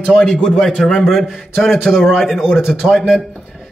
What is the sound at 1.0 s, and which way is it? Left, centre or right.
A man's voice, centre.